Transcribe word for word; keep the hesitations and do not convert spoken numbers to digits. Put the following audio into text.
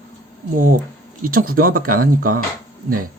뭐 이천구백 원밖에 안 하니까 네.